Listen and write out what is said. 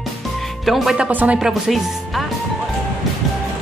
Então vai estar passando aí pra vocês agora.